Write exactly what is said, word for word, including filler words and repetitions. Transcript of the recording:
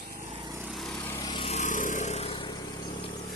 (no speech)